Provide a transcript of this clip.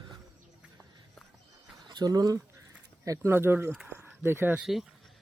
চলুন এক নজর দেখে আসি।